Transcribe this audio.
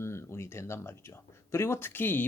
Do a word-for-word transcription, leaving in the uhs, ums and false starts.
운이 된단 말이죠. 그리고 특히.